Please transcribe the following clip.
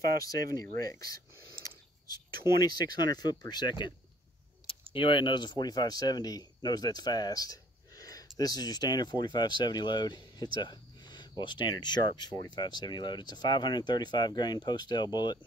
570 Rex. It's 2,600 foot per second. Anybody that knows a 4570 knows that's fast. This is your standard 4570 load. It's a, well, standard Sharps 4570 load. It's a 535 grain Postel bullet.